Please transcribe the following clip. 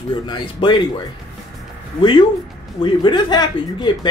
Real nice. But anyway, when this happens, you get